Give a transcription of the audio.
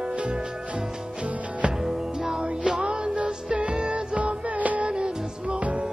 Now yonder stands a man in this.